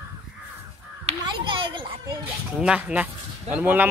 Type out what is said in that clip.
ନା, ନା, ଅନମୋଲ।